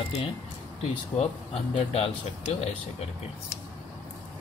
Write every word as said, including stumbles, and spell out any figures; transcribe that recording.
हैं तो इसको आप अंदर डाल सकते हो ऐसे करके।